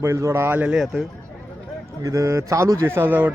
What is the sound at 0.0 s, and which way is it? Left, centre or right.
Speech, right.